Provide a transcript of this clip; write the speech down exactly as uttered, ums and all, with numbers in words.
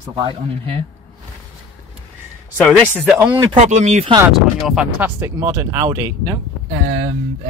Is the light on in here? So this is the only problem you've had on your fantastic modern Audi? No. Um,